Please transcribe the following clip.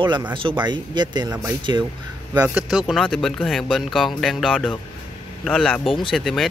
Là mã số 7, giá tiền là 7 triệu. Và kích thước của nó thì bên cửa hàng bên con đang đo được đó là 4 cm.